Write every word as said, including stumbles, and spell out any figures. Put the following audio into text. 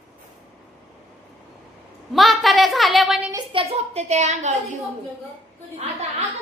म्हाताऱ्या झाल्यावानी नुसत्या झोपते त्या अंगावर घेऊन. आता आता.